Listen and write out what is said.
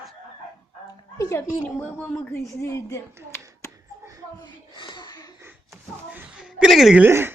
Ya benim babamı kızdırdı. Gili gili gili.